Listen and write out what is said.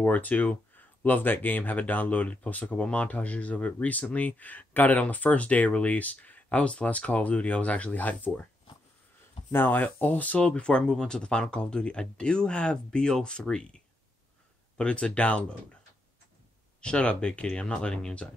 War II. Love that game. Have it downloaded. Post a couple montages of it recently. Got it on the first day release. That was the last Call of Duty I was actually hyped for. Now, I also, before I move on to the final Call of Duty, I do have BO3, but it's a download. Shut up, Big Kitty. I'm not letting you inside.